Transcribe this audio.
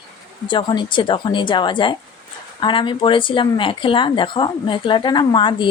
যখন ইচ্ছে তখনই যাওয়া যায়। আর আমি পরেছিলাম মেখলা, দেখো মেখলাটা না মা দিয়ে।